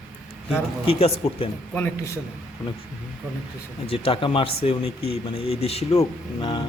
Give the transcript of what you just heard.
কি কাজ করতেন? কানেকশনে। অনেক। কানেকশন। যে টাকা মারছে উনি কি মানে এই দেশি লোক না?